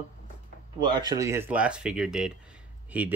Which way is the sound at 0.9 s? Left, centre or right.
Centre.